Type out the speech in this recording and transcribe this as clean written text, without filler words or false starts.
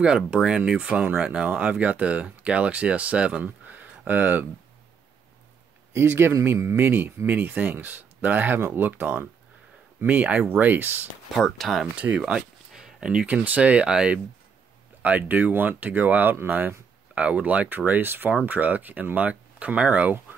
Got a brand new phone right now. I've got the Galaxy S7. He's given me many, many things that I haven't looked on. Me, I race part-time too. And you can say I do want to go out and I would like to race farm truck in my Camaro.